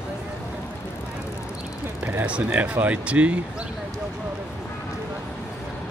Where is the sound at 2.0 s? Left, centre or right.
Right.